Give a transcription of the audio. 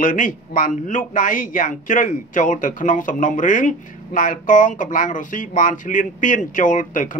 លើនេះបានលូកដៃយ៉ាងជ្រៅចូលទៅក្នុងសំណុំរឿងដែលកងកម្លាំងរុស្ស៊ីបានឈ្លានពានចូលទៅ។